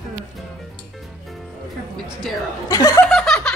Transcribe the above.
It's terrible.